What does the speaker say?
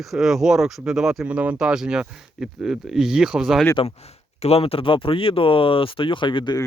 Горок, щоб не давати йому навантаження, і їхав взагалі там кілометр два проїду, стою, хай.